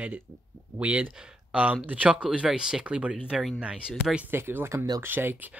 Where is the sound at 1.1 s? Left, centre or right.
Centre.